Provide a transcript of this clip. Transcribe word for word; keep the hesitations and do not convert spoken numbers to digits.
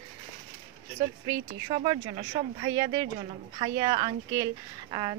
So pretty, সবার জন্য, সব ভাইয়াদের জন্য, ভাইয়া, আঙ্কেল।